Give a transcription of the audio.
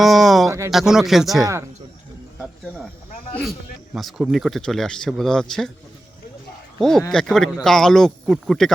এখনো খেলছে। মাছ খুব নিকটে চলে আসছে, বোঝা যাচ্ছে। ও একেবারে কালো কুটকুটে।